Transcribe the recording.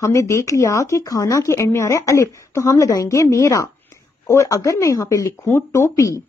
हमने देख लिया कि खाना के एंड में आ रहा है अलिफ, तो हम लगाएंगे मेरा। और अगर मैं यहाँ पे लिखूं टोपी,